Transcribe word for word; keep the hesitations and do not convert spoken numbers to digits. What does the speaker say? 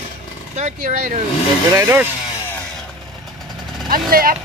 thirty riders. thirty riders. Only up.